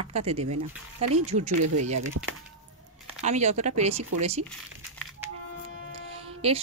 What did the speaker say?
আটকাতে দেবে না, তাহলেই ঝুরঝুরে হয়ে যাবে। আমি যতটা পেরেছি করেছি। এর।